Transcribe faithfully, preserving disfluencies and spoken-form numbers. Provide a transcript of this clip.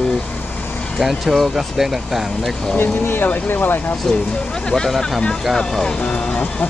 การโชว์การแสดงต่างๆในของ นี่ที่นี่อะไรเขาเรียกว่าอะไรครับ ศูนย์วัฒนธรรมเก้าเผ่า อ่า